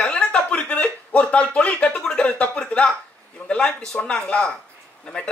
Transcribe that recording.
அதுல என்ன தப்பு இருக்குது? ஒரு தொழில் கத்துக் கொடுக்கறது தப்பு இருக்குதா? இவங்க எல்லாம் இப்படி சொன்னாங்களா? இந்த.